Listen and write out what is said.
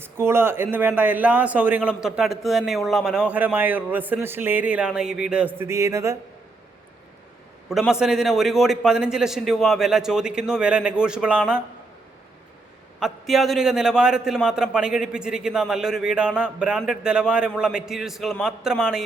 School എന്ന് വേണ്ട എല്ലാ സൗകര്യങ്ങളും തൊട്ടടുത്ത് തന്നെയുള്ള മനോഹരമായ ഒരു റെസിഡൻഷ്യൽ ഏരിയയിലാണ് ഈ വീട് സ്ഥിതി ചെയ്യുന്നത്. ഉടമസ്ഥൻ ഇതിന് 1 കോടി 15 ലക്ഷം രൂപ വില ചോദിക്കുന്നു. വില നെഗോഷ്യബിളാണ്. അത്യാധുനിക നിലവാരത്തിൽ മാത്രം പണി കഴിപ്പിച്ചിരിക്കുന്ന നല്ലൊരു വീടാണ്. ബ്രാൻഡഡ് നിലവാരമുള്ള മെറ്റീരിയൽസുകൾ മാത്രമാണ് ഈ